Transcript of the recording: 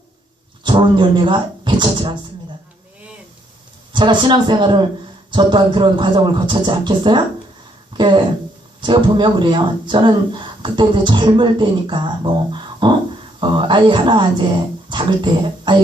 좋은 열매가 맺히질 않습니다. 제가 신앙생활을 저 또한 그런 과정을 거쳤지 않겠어요? 제가 보면 그래요. 저는 그때 이제 젊을 때니까 아이 하나 이제 작을 때 아이.